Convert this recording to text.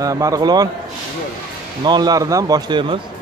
Marg'ilon nonlaridan boshlaymiz.